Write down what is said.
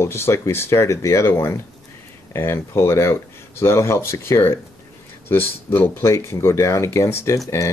Just like we started the other one, and pull it out. So that'll help secure it. So this little plate can go down against it and